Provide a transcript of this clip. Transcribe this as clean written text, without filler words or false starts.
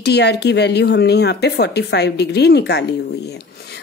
की वैल्यू हमने यहाँ पे 45 डिग्री निकाली हुई है।